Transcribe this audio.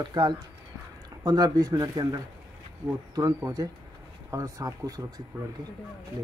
तत्काल 15-20 मिनट के अंदर वो तुरंत पहुंचे और सांप को सुरक्षित पकड़ के ले।